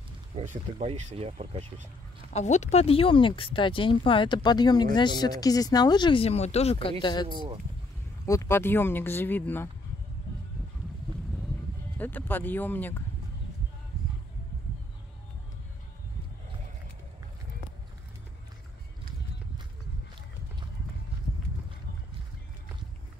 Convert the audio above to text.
Но если ты боишься, я прокачусь. А вот подъемник, кстати, я не понимаю, это подъемник, значит, все-таки здесь на лыжах зимой тоже катаются. Всего. Вот подъемник же видно. Это подъемник.